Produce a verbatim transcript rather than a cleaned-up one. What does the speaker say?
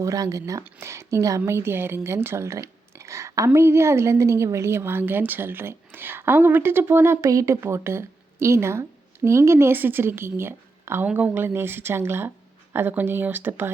போகிறாங்கன்னா நீங்கள் அமைதியாக இருங்கன்னு சொல்கிறேன். அமைதியாக அதுலேருந்து நீங்கள் வெளியே வாங்கன்னு சொல்கிறேன். அவங்க விட்டுட்டு போனால் போயிட்டு போட்டு, ஏன்னா நீங்கள் நேசிச்சிருக்கீங்க, அவங்க உங்களை நேசித்தாங்களா? அதை கொஞ்சம் யோசித்து பாருங்க.